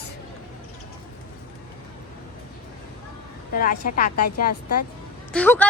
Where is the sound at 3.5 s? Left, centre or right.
Left.